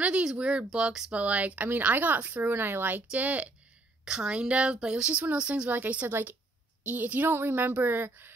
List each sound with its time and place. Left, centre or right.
0.0 s a sound: centre
0.4 s speech: centre
4.0 s a woman's voice: centre
5.7 s speech: right
6.0 s a woman's voice: right
6.8 s a woman's voice: right